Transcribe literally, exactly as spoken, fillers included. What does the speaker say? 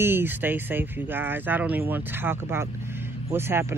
Please stay safe, you guys. I don't even want to talk about what's happening.